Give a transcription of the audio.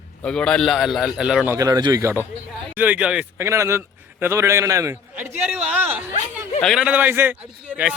നമുക്ക് ഇവിടെ എല്ലാവരും നോക്കാം, എല്ലാവരും ചോദിക്കാം കേട്ടോ. ചോദിക്കാം guys. എങ്ങനെയാണ് ഇന്നത്തെ പരിപാടി? എങ്ങനെയാണ്? എങ്ങനെയാണ് പൈസ?